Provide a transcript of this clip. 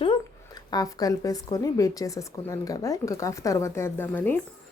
Half కలిపేసుకొని beat చేసేసుకున్నాను కదా, ఇంకొక హాఫ్ తర్వాత వేద్దామని.